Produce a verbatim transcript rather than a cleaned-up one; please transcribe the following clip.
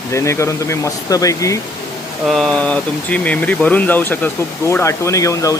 जेणेकरून तुम्ही मस्तपैकी अ, तुमची मेमरी भरून जाऊ शकता, खूप गोड आठवणी घेऊन जाऊ.